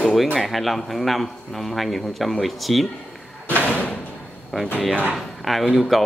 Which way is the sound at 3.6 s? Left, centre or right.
Left.